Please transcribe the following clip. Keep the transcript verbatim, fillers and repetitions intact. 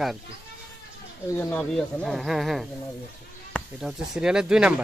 আর কি। এই যে নাভি আছে না? হ্যাঁ হ্যাঁ হ্যাঁ, এটা হচ্ছে সিরিয়ালের দুই নাম্বার।